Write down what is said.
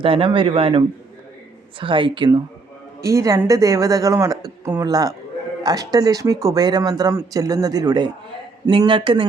ധനം വരുവാനും സഹായിക്കുന്നു. ഈ രണ്ട് ദേവതകളുമുള്ള അഷ്ടലക്ഷ്മി കുബേരമന്ത്രം ചൊല്ലുന്നതിലൂടെ നിങ്ങൾക്ക്.